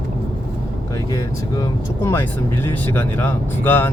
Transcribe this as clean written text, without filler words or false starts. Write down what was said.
그러니까 이게 지금 조금만 있으면 밀릴 시간이라 구간.